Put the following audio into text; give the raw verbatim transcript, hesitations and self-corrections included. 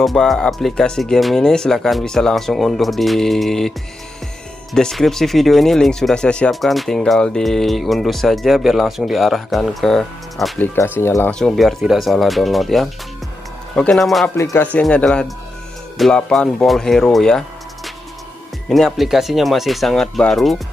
Coba aplikasi game ini, silahkan bisa langsung unduh di deskripsi video ini, link sudah saya siapkan, tinggal diunduh saja biar langsung diarahkan ke aplikasinya langsung, biar tidak salah download ya. Oke, nama aplikasinya adalah delapan Ball Hero ya. Ini aplikasinya masih sangat baru.